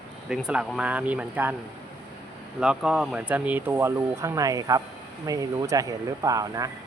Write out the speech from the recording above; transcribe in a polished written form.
ดึงสลักออกมามีเหมือนกัน แล้วก็เหมือนจะมีตัวรูข้างในครับ ไม่รู้จะเห็นหรือเปล่านะ